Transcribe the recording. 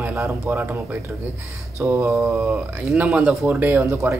எல்லோரும் போராட்டமாக போயிட்டுருக்கு. ஸோ இன்னமும் அந்த 4 டே வந்து குறைக்க.